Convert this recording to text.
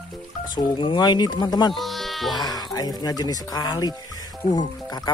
Sungai ini teman-teman. Wah, airnya jernih sekali. Kakak.